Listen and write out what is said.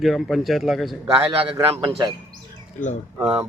ગ્રામ પંચાયત લાગે છે? ગાયલવાગા ગ્રામ પંચાયત. કેટલા?